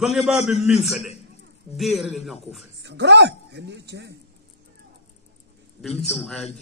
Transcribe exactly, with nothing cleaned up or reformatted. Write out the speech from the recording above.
Bangebaa bɛ min fɛ dɛ, den yɛrɛ de bɛna k'o fɛ. Sankara. Nin ye tiɲɛ. Denmisɛnw, a y'a.